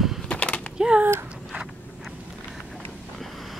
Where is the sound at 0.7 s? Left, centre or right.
Centre.